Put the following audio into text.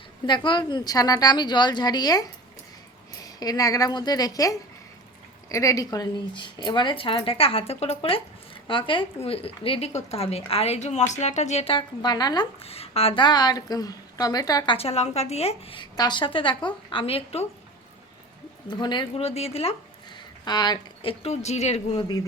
দেখো ছানাটা আমি জল ঝারিয়ে এই ন্যাকড়ার মধ্যে রেখে রেডি করে নিয়েছি। এবারে ছানাটাকে হাতে করে করে আমাকে রেডি করতে হবে। আর এই যে মশলাটা যেটা বানালাম, আদা আর টমেটো আর কাঁচা লঙ্কা দিয়ে, তার সাথে দেখো আমি একটু ধনের গুঁড়ো দিয়ে দিলাম আর একটু জিরের গুঁড়ো দিয়ে দিলাম।